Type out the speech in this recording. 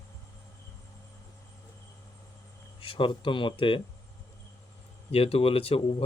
শর্ত মতে যেহেতু বলেছে উভয়।